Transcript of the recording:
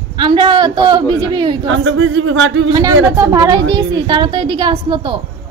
আমরা তো বিজেপি আমরা বিজেপি পার্টি, মানে আমরা তো ভাড়াই দিয়েছি, তারা তো এদিকে আসলো তো।